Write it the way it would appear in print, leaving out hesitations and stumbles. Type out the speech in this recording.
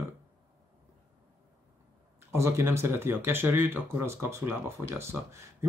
Az, aki nem szereti a keserűt, akkor az kapszulába fogyassza. Mi